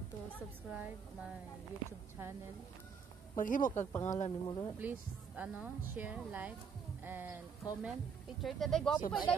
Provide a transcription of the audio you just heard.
To subscribe my YouTube channel. Maghimo kag pangalan nimo do. Please, share, like, and comment. Picture taday gwapo kay.